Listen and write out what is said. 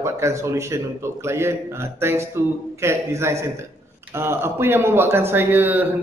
Dapatkan solution untuk klien, thanks to CAD Design Center. Apa yang membuatkan saya